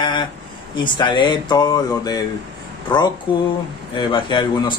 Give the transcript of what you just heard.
Instalé todo lo del Roku, bajé algunos